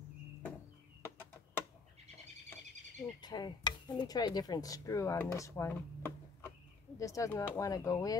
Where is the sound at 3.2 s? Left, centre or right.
Centre.